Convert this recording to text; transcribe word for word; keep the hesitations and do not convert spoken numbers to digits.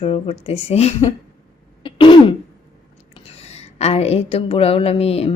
শুরু করতেছি। আর এই তো বুড়াগুলো আমি।